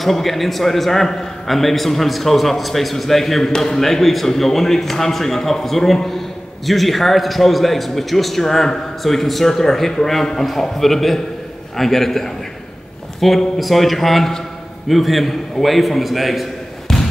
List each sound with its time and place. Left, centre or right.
0.0 s a man's voice: centre